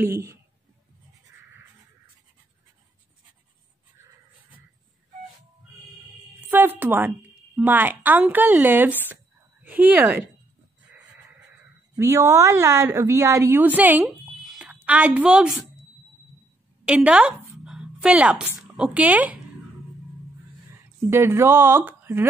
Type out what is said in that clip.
Fifth one, my uncle lives here. We are using adverbs in the fill-ups, okay? The dog